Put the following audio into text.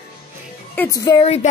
It's very bad.